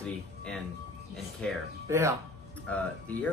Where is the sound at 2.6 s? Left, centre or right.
Centre.